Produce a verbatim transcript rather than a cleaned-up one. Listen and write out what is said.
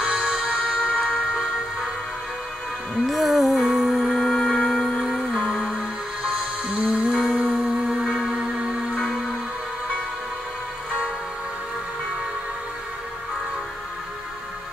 No, no.